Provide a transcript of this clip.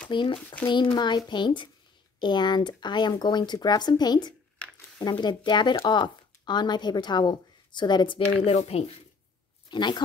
Clean my paint, and I am going to grab some paint and I'm going to dab it off on my paper towel so that it's very little paint. And I